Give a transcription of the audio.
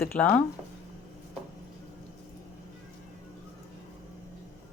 எடுத்துக்கலாம்.